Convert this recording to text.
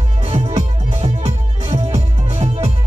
(no speech)